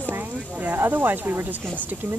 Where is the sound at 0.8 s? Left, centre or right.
Right.